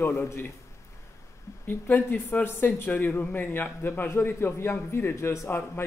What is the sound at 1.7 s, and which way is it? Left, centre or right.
A man's voice, left.